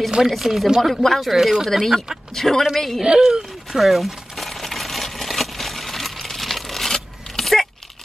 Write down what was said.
It's winter season. What else do we do other than eat? Do you know what I mean? True. Sit.